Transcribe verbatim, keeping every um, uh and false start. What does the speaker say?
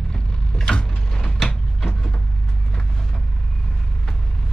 (no speech)